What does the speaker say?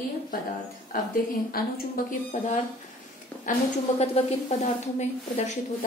पदार्थ। अब देखें अनुचुंबकीय पदार्थ, अनुचुंबकत्व किन पदार्थों में प्रदर्शित होता